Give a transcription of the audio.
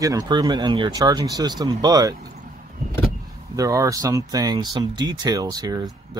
Improvement in your charging system, but there are some things, some details here.